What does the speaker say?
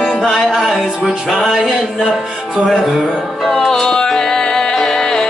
My eyes were drying up forever.